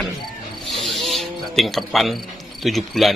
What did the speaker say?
Tingkepan 7 bulan.